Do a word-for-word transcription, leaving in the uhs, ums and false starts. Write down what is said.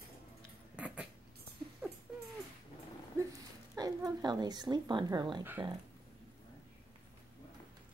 I love how they sleep on her like that.